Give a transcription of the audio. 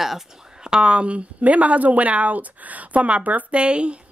Me and my husband went out for my birthday.